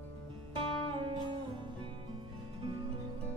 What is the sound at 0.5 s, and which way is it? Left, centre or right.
Music, right.